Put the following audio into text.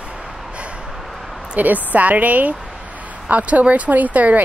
It is Saturday, October 23rd right